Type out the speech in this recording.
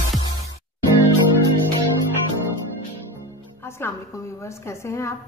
अस्सलाम वालेकुम व्यूअर्स, कैसे हैं आप?